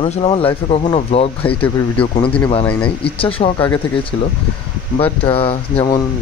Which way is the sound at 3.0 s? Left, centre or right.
Left.